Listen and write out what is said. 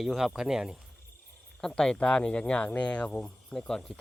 อยู่ครับคันแนวนี่ ขั้นไต่ตานี่ยากๆแน่ครับผมในก่อนขี้